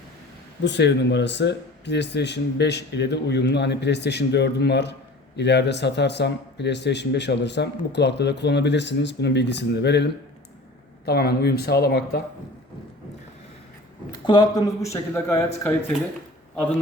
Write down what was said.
Bu seri numarası PlayStation 5 ile de uyumlu. Hani PlayStation 4'üm var. İleride satarsam, PlayStation 5 alırsam bu kulaklığı da kullanabilirsiniz. Bunun bilgisini de verelim. Tamamen uyum sağlamakta. Kulaklığımız bu şekilde gayet kaliteli. Adını